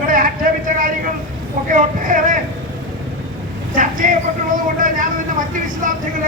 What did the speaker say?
ആക്ഷേപിച്ച കാര്യങ്ങൾ ഒക്കെ ഒട്ടേറെ ചർച്ച ചെയ്യപ്പെട്ടുള്ളത് കൊണ്ട് ഞാനതിന്റെ മറ്റ് വിശദാംശങ്ങളിലേക്ക്.